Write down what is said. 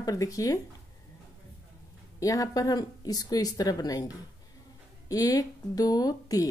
पर देखिए, यहाँ पर हम इसको इस तरह बनाएंगे, 1 2 3।